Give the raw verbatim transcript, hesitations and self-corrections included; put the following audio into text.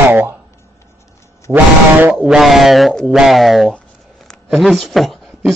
Wow, wow, wow. And these four, these